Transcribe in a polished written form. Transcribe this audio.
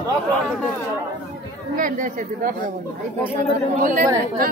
ఇంకేం చేసేది?